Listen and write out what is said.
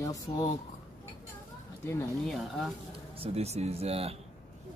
Fork ate nani aa. So this is.